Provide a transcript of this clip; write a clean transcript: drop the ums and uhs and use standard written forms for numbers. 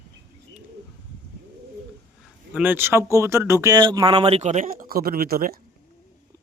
মানে সব কবুতর ঢুকে মারামারি করে খোপের ভিতরে।